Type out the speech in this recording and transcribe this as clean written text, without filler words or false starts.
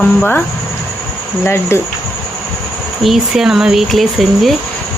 சம்பா லட்டு ஈஸியாக நம்ம வீட்டிலே செஞ்சு.